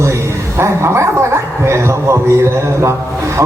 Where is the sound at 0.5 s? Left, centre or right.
Right.